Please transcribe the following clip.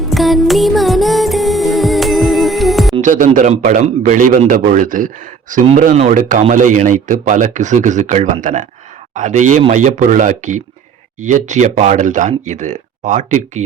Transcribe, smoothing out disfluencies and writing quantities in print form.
கன்னி மனது. பஞ்சதந்திரம் படம் வெளிவந்த பொழுது சிம்ரனோடு கமலை இணைத்து பல கிசுகிசுக்கள் வந்தன. அதையே மையப்பொருளாக்கி இயற்றிய பாடல்தான் இது. பாட்டிற்கு.